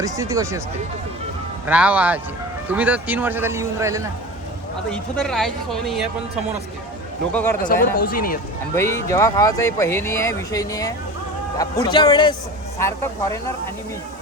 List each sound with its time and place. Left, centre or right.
0.0 s speech: centre
1.6 s a man's voice: centre
7.6 s speech: left
8.7 s speech: centre